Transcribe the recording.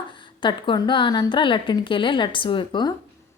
ತಟ್ಕೊಂಡು ಆ ನಂತರ ಲಟ್ಟಿಣಿಕೆಯಲ್ಲೇ ಲಟ್ಟಿಸ್ಬೇಕು.